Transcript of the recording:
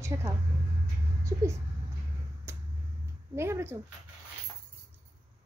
De cacau. Tipo isso. Vem cá, produção.